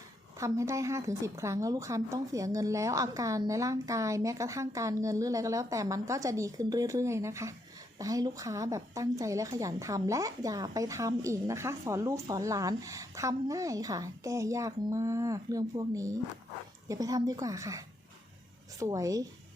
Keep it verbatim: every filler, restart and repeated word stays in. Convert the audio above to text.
ทำให้ได้ ห้าถึงสิบ ครั้งแล้วลูกค้าไม่ต้องเสียเงินแล้วอาการในร่างกายแม้กระทั่งการเงินหรืออะไรก็แล้วแต่มันก็จะดีขึ้นเรื่อยๆนะคะ แต่ให้ลูกค้าแบบตั้งใจและขยันทำและอย่าไปทำอีกนะคะ สอนลูกสอนหลานทำง่ายค่ะ แก้ยากมากเรื่องพวกนี้ อย่าไปทำดีกว่าค่ะ สวย